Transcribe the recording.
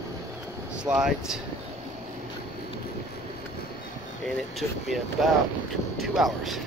Slides. And it took me about 2 hours.